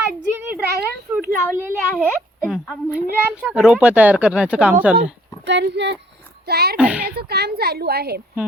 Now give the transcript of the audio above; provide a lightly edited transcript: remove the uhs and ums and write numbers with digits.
आजीने dragon fruit लावलेले आहेत. म्हणजे आमच्या रोपं तयार करण्याचं काम चालू आहे. तयार करण्याचं काम चालू आहे.